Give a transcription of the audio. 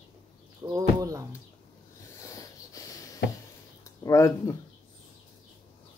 כולם.